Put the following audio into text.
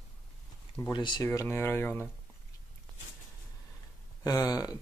Более северные районы.